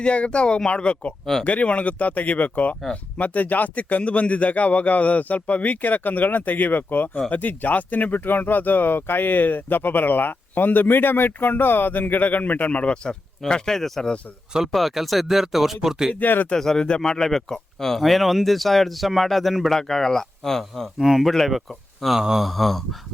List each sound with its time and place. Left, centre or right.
0.0 s speech: left
1.2 s speech: centre
1.5 s speech: left
12.9 s speech: left
13.5 s speech: centre
16.1 s speech: left
16.6 s speech: centre
21.0 s speech: centre
21.2 s speech: centre
22.4 s speech: centre